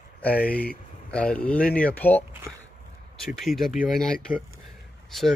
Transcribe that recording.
A linear pot to PWM output circuit.